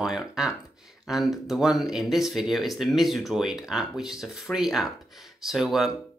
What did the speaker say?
App, and the one in this video is the Mizudroid app, which is a free app. So.